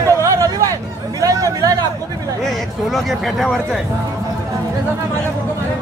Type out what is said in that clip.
रवि भाई, मिलाएगा मिलाएगा, आपको भी मिलाएगा. एक सोलो घे, फेट्यावरच आहे.